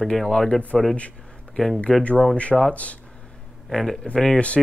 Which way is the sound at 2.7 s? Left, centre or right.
Left.